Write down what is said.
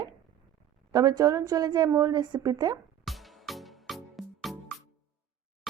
তবে চলুন চলে যাই মূল রেসিপিতে।